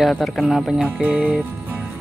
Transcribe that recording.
Ya, terkena penyakit.